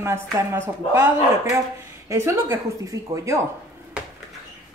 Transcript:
Están más ocupados, yo creo. Eso es lo que justifico yo.